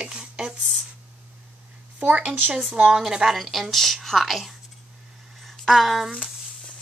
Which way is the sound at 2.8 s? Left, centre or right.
Centre.